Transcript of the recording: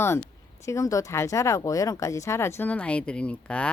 지금도 잘 자라고 여름까지 자라주는 아이들이니까.